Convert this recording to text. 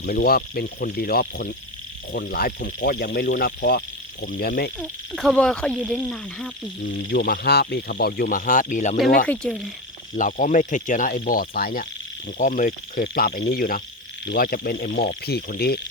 ไม่รู้ว่าเป็นคนดีหรือว่าคนร้ายผมก็ยังไม่รู้นะเพราะผมยังไม่ เขาบอกเขาอยู่ได้นาน5 ปี อยู่มา5 ปีเขาบอกอยู่มา5 ปีแล้วไม่รู้ว่า แต่ไม่เคยเจอเลย เราก็ไม่เคยเจอนะไอ้บ่อทรายเนี่ย ผมก็ไม่เคยปราบไอ้นี้อยู่นะหรือว่าจะเป็นไอ้หมอพี่คนที่